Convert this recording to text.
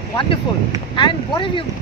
Wonderful. And what have you